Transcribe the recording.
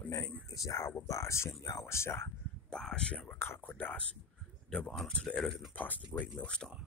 Name is Yahweh Ba'ashem Yahweh Shah Ba'ashem Rakakwadash. Double honor to the elders and apostles, Great Millstone.